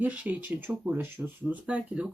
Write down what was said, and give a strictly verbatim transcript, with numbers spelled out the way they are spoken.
Bir şey için çok uğraşıyorsunuz. Belki de o